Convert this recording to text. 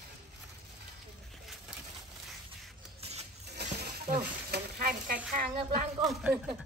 អូបន្ថែមកាច់ខាងើបឡើងកូន។